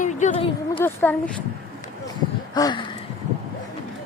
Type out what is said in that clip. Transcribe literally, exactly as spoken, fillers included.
Videoda yüzümü göstermiştim.